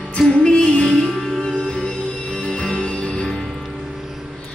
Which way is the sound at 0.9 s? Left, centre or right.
Centre.